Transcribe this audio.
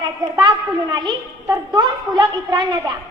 जर बाग फुलून आली तर दोन फुलं इतरांना द्या.